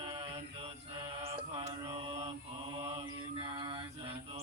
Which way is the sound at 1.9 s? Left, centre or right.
Right.